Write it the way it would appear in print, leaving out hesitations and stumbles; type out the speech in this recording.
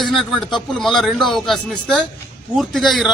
చేసినటువంటి తప్పులు మళ్ళీ రెండో అవకాశం ఇస్తే పూర్తిగా ఈ